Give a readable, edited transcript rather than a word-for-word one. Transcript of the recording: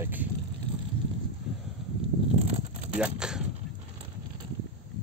Neki. Bljak.